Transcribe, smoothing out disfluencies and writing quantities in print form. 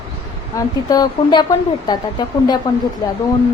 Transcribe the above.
आणि तिथं कुंड्या पण भेटतात, त्या कुंड्या पण घेतल्या दोन.